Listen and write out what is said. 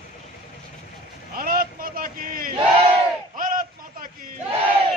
Bharat Mata key, Bharat Mata key.